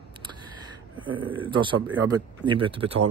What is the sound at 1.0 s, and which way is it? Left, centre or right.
Speech, centre.